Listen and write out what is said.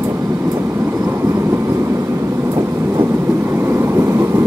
(no speech)